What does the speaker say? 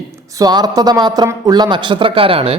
സ്വാർത്ഥത മാത്രം ഉള്ള നക്ഷത്രക്കാരാണ്.